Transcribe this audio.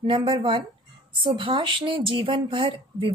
Number 1, Subhash ने जीवन भर।